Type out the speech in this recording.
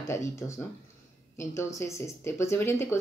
Mataditos, ¿no? Entonces, pues deberían de